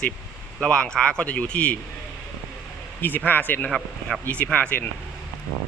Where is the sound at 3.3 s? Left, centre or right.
Left.